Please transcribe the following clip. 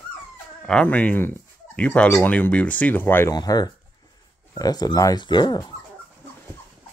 I mean, you probably won't even be able to see the white on her. That's a nice girl.